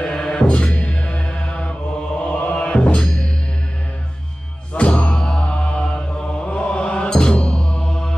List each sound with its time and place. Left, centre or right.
0.0 s music: centre
0.7 s mantra: left
4.7 s music: left
5.1 s chant: centre
7.1 s mantra: left